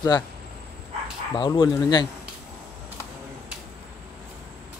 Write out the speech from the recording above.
Ra báo luôn cho nó nhanh.